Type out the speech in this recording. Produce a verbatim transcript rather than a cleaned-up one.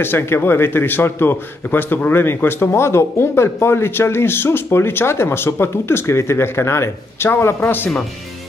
Se anche voi avete risolto questo problema in questo modo, un bel pollice all'insù, spolliciate, ma soprattutto iscrivetevi al canale. Ciao, alla prossima!